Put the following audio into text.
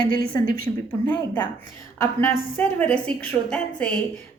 अंजली संदीप शिंपी पुन्हा एकदा आपणा सर्व रसिक श्रोत्यांचे.